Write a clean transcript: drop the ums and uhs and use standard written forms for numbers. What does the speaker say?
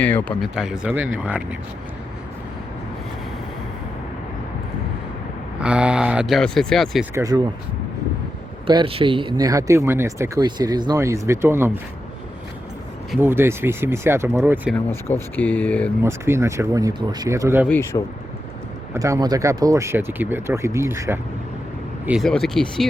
Я його пам'ятаю зеленим, гарним. А для асоціації скажу, перший негатив мене з такою сірізною, з бетоном був десь в 80-му році на Москві на Червоній площі. Я туди вийшов, а там отака площа, тільки трохи більша. І отакий сірий.